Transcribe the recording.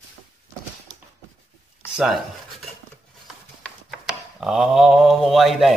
Same. All the way down.